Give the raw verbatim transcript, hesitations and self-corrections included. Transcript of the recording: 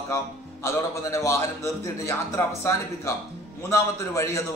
അതോടൊപ്പം തന്നെ വാഹനം നിർത്തിയിട്ട് യാത്ര അവസാനിപ്പിക്കാം. മൂന്നാമത്തെ ഒരു വഴി എന്ന്